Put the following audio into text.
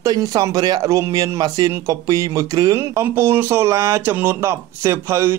ទិញសម្ភារៈរួមមានម៉ាស៊ីនកូពីមួយគ្រឿង អំពូលសូឡាចំនួន10 សៀវភៅ។